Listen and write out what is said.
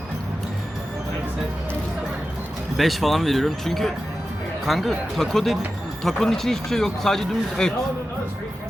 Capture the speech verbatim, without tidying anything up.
beş falan veriyorum çünkü kanka taco dedi, takonun içinde hiçbir şey yok. Sadece dümdüz et.